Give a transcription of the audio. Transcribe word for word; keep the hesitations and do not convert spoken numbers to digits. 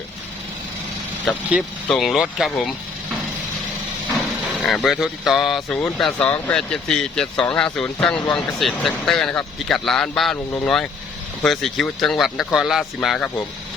กับคลิปส่งรถครับผม อ่าเบอร์โทรติดต่อ ศูนย์ แปด สอง แปด เจ็ด สี่ เจ็ด สอง ห้า ศูนย์ ช่างดวงเกษตรแทรกเตอร์นะครับพิกัดร้านบ้านวงดงน้อยอำเภอสีคิ้วจังหวัดนครราชสีมาครับผม